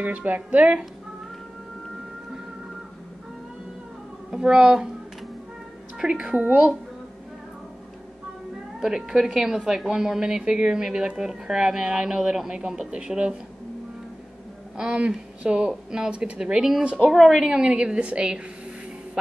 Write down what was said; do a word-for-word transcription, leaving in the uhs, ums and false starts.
Figures back there. Overall, it's pretty cool. But it could have came with like one more minifigure, maybe like a little crab man. I know they don't make them, but they should have. Um, so now let's get to the ratings. Overall rating, I'm gonna give this a